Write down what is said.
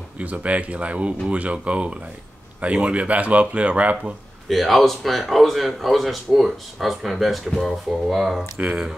You was a bad kid. Like, what was your goal? Like you want to be a basketball player, a rapper? Yeah, I was playing. I was in sports. I was playing basketball for a while. Yeah.